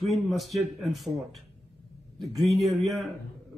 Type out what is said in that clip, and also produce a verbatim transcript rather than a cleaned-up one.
Between Masjid and fort, the green area.